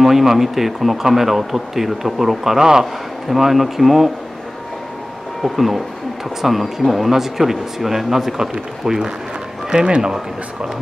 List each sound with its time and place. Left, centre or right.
0.0 s speech: centre
5.4 s speech: centre
9.8 s speech: right